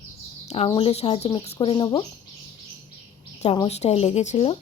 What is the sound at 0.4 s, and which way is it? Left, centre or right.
A woman's voice, left.